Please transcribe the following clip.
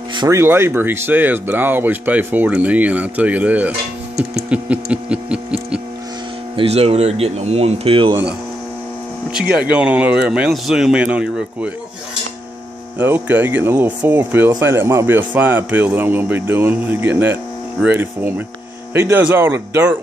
Free labor, he says, but I always pay for it in the end, I tell you that. He's over there getting a one pill and a... What you got going on over here, man? Let's zoom in on you real quick. Okay, getting a little four pill. I think that might be a five pill that I'm going to be doing. He's getting that ready for me. He does all the dirt.